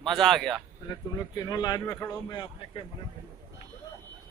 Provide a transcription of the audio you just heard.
मजा आ गया। अरे तुम लोग तीनों लाइन में खड़ो, मैं अपने कैमरे में।